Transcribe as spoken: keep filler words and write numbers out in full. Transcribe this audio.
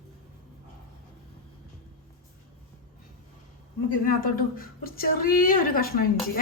നമുക്കിതിനകത്തോട്ട് ഒരു ചെറിയൊരു കഷ്ണം ഇഞ്ചി.